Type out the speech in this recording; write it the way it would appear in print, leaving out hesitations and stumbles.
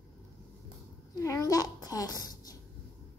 Now that test.